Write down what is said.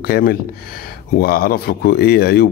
كامل واعرف لكم إيه عيوب.